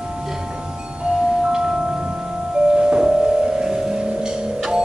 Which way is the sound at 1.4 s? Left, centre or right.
Centre.